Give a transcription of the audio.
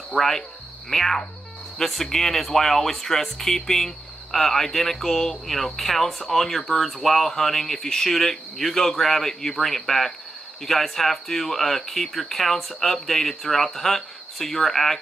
Right meow. This again is why I always stress keeping identical, counts on your birds while hunting. If you shoot it, you go grab it, you bring it back. You guys have to keep your counts updated throughout the hunt so you're